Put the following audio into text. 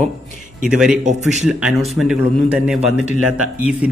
ഇതുവരെ ഒഫീഷ്യൽ അനൗൺസ്മെന്റുകളൊന്നും തന്നെ വന്നിട്ടില്ലാത്ത ഈ